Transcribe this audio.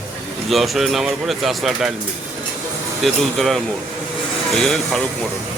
যশোরে নামার পরে চাঁচড়া ডাল মিল, তেঁতুলতলার মোড়, এখানে ফারুক মোটর।